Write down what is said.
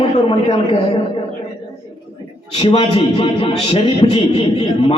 ಅವ್ರ ಮನೆತನಕ. ಶಿವಾಜಿ, ಶರೀಫ್ಜಿ.